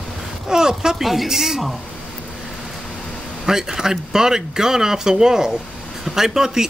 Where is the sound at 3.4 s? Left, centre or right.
Centre.